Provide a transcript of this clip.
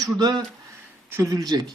Şurada çözülecek.